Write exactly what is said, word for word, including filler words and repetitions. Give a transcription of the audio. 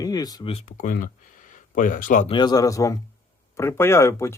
І собі спокійно паяєш. Ладно, я зараз вам припаяю, потім.